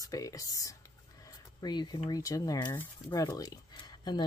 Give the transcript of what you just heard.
Space where you can reach in there readily. And then